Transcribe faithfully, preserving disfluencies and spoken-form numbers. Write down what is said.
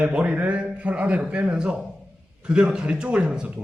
머리를 팔 아래로 빼면서 그대로 다리 쪽을 향해서.